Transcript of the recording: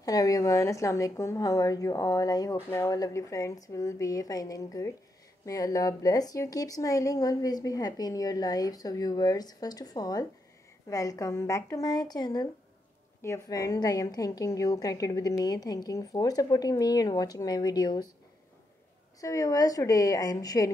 Hello everyone, Assalamu alaikum. How are you all? I hope my all lovely friends will be fine and good. May Allah bless you, keep smiling, always be happy in your life. So viewers, first of all, welcome back to my channel. Dear friends, I am thanking you connected with me, thanking for supporting me and watching my videos. So viewers, today I am sharing